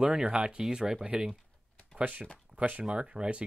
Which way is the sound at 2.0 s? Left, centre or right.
Right.